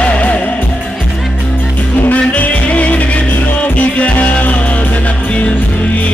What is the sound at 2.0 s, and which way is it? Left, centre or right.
Music, left.